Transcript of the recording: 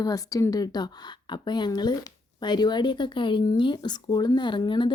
First ഉണ്ട് കേട്ടോ. അപ്പോൾ ഞങ്ങൾ പരിപാടിയൊക്കെ കഴിഞ്ഞ് സ്കൂളിൽ നിന്ന് ഇറങ്ങണത്.